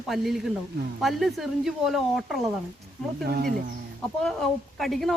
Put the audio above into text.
പല്ലിലേക്കുണ്ടാവും. പല്ല് സിറിഞ്ച് പോലെ ഓട്ടമുള്ളതാണ്, നമ്മൾ സിറിഞ്ചില്ലേ. അപ്പോൾ കടിക്കണ.